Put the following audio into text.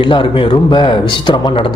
எல்லாருமே ரொம்ப விசித்திரமா நடந்து.